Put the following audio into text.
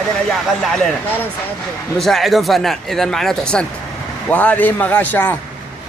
بعدين اجي أقل علينا. لا لا، نساعدهم. مساعدهم فنان، إذا معناته أحسنت. وهذه مغاشة.